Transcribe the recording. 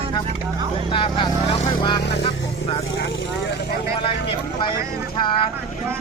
ครับหลวงตาผ่านไปแล้วค่อยวางนะครับผมสาธุพวงมาลัยเก็บไปบูชา